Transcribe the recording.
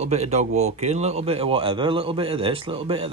Little bit of dog walking, a little bit of whatever, a little bit of this, a little bit of